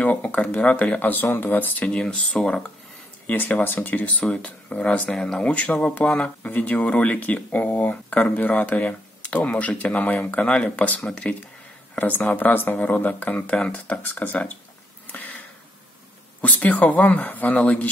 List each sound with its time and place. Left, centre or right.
0.2 s speech: left
1.9 s speech: centre
3.3 s speech: left; by 11.3 s centre
11.9 s speech: left
13.3 s speech: centre
15.1 s a sound: left
16.3 s speech: left